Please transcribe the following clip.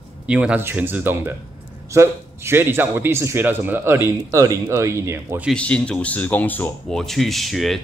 因为它是全自动的。所以学理上，我第一次学到什么呢？2021年，我去新竹施工所，我去学。